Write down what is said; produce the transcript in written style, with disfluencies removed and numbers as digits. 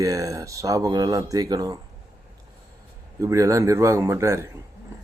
சாபங்களெல்லாம் தீர்க்கணும். இப்படியெல்லாம் நிர்வாகம் பண்ணுறாரு.